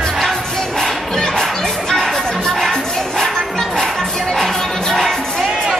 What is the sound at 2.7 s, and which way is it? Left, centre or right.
Music, centre.